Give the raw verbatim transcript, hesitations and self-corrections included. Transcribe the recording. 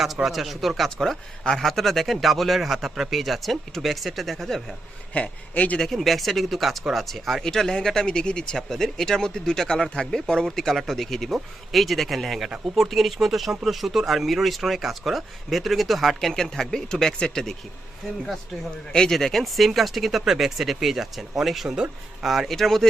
কাজ করা আছে আর সুতোর কাজ করা। আর হাতাটা দেখেন, ডাবল এর হাতা আপনারা পেয়ে যাচ্ছেন। একটু ব্যাক সাইডটা দেখা যাবে? হ্যাঁ হ্যাঁ এই যে দেখেন, ব্যাক সাইডে কিন্তু কাজ করা আছে। আর এটা লেহেঙ্গাটা আমি দেখিয়ে দিচ্ছি আপনাদের। এটার মধ্যে দুইটা কালার থাকবে, পরবর্তী কালারটাও দেখিয়ে দিব। এই যে দেখেন লেহেঙ্গাটা উপর থেকে নিচ পর্যন্ত সম্পূর্ণ সুতোর আর মিরর স্টোনের কাজ করা, ভেতরে কিন্তু hard can can থাকবে। একটু ব্যাক সাইডটা দেখি। সেম কাজটাই হবে। এই যে দেখেন, সেম কাজটা কিন্তু আপনারা ব্যাক সাইডে পেয়ে যাচ্ছেন, অনেক সুন্দর। আর এটার মধ্যে।